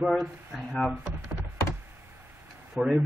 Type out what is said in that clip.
Birth, I have for every